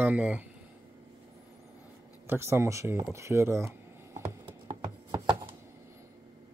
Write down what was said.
Tak samo się ją otwiera.